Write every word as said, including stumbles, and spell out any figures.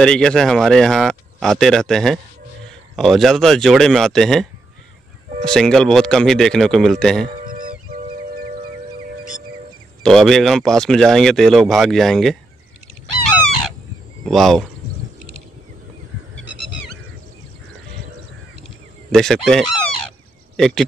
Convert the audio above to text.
तरीके से हमारे यहाँ आते रहते हैं और ज़्यादातर जोड़े में आते हैं, सिंगल बहुत कम ही देखने को मिलते हैं। तो अभी अगर हम पास में जाएंगे तो ये लोग भाग जाएंगे। वाह, देख सकते हैं एक।